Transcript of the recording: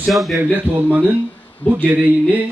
Sosyal devlet olmanın bu gereğini.